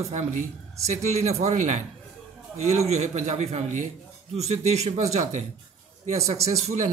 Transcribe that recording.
Family settle in a foreign land. ये लोग जो है पंजाबी फैमिली है, दूसरे देश में बस जाते हैं। They are successful and